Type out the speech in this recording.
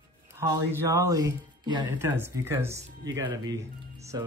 Holly jolly. Yeah, it does, because you gotta be so